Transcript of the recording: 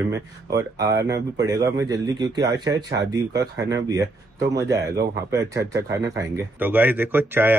में, और आना भी पड़ेगा हमें जल्दी क्योंकि आज शायद शादी का खाना भी है, तो मजा आएगा वहाँ पे, अच्छा अच्छा खाना खाएंगे। तो गाइस देखो चाय।